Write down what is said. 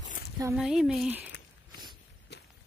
තමයි මේ.